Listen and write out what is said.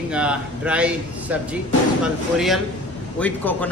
Dry sabji, it's called poriyal with coconut.